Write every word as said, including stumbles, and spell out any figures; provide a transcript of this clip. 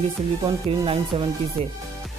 Silicon Kirin nine seventy से।